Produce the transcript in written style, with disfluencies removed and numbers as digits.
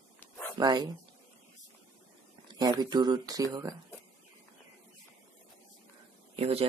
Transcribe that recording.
By यहाँ भी 2√3 होगा, ये हो जाएगा।